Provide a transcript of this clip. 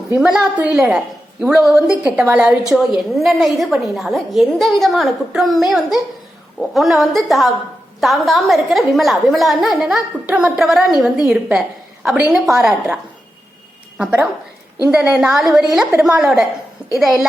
விமலா துயிலழ, இவ்வளவு வந்து கெட்டவாளை அழிச்சோ என்னென்ன இது பண்ணினாலும் எந்த விதமான குற்றமுமே வந்து உன்னை வந்து தாங்காம இருக்கிற விமலா. விமலான்னா என்னன்னா குற்றமற்றவரா நீ வந்து இருப்ப அப்படின்னு பாராட்டுறா. அப்புறம் இந்த 4 வரியில பெருமாளோட இதை.